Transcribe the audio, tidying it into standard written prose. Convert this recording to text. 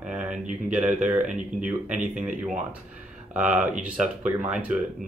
And you can get out there and you can do anything that you want. You just have to put your mind to it.